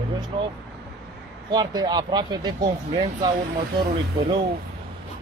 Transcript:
Râșnov, foarte aproape de confluența următorului pârâu.